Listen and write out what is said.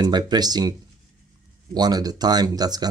And by pressing one at a time, that's